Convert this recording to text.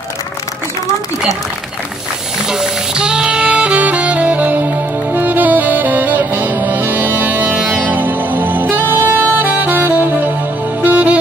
Es romántica.